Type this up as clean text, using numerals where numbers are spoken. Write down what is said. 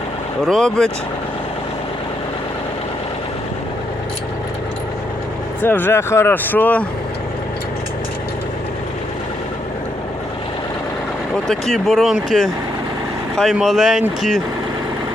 Робить. Це вже хорошо. Отакі боронки, хай маленькі.